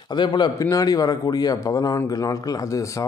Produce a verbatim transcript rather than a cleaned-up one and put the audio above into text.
அதே போல் பின்னாடி வரக்கூடிய பதினான்கு நாட்கள் அது.